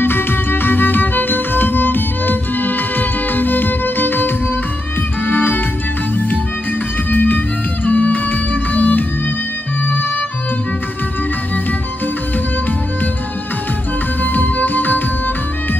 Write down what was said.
(no speech)